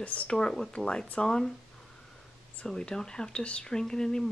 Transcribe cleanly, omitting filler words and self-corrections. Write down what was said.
Just store it with the lights on so we don't have to string it anymore.